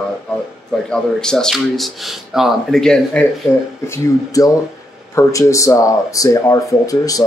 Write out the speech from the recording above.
like other accessories. And again, if you don't purchase, say, our filters,